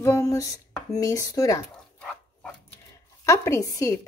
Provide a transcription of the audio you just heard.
Vamos misturar. A princípio,